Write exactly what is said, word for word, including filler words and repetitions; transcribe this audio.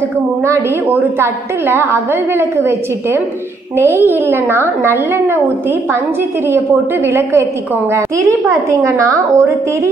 அதுக்கு முன்னாடி ஒரு தட்டுல அகல் விளக்கு வச்சுட்டு நெய் இல்லைன்னா நல்லெண்ணெய் ஊற்றி பஞ்சு திரியை போட்டு விளக்கு ஏற்றிக்கோங்க. திரி பார்த்தீங்கன்னா ஒரு திரி.